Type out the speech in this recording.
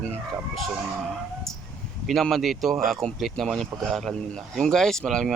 Tapos yung pinaman dito, complete naman yung pag-aaral nila. Yung guys, maraming.